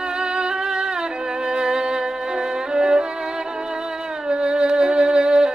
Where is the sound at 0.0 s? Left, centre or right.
Right.